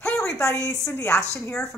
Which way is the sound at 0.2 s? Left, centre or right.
Left.